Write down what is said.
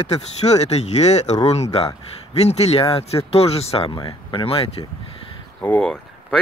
Это все, это ерунда. Вентиляция то же самое, понимаете? Вот.